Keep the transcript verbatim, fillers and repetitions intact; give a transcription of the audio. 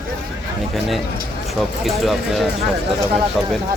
এখানে সব কিছু আপনারা সস্তা দামে পাবেন।